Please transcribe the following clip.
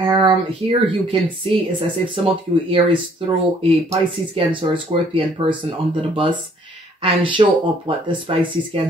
Here you can see it's as if some of you Aries throw a Pisces, Cancer, or Scorpion person under the bus and show up what the Pisces, Cancer,